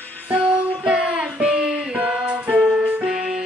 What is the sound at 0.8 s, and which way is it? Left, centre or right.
Music, right.